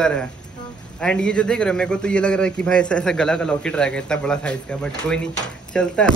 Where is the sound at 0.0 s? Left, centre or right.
Centre.